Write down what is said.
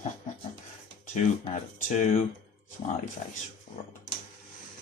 2 out of 2. Smiley face for Rob.